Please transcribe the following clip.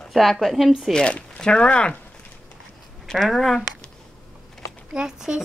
Zach, let him see it. Turn around. Turn around. Let's see.